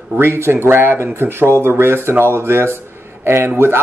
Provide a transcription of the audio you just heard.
reach and grab and control the wrist and all of this. And without